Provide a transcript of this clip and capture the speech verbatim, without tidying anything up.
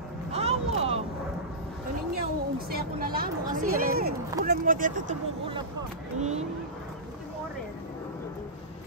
Awa. Ano niya, uumse ako na lang mo kasi. Eh, kulang mo dito, tumukulang pa. Mm. Timore.